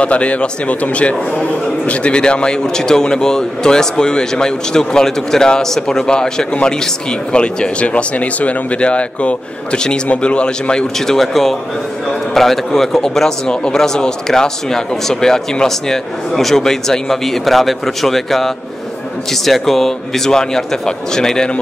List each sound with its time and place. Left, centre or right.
0.0 s speech: left
11.1 s speech: centre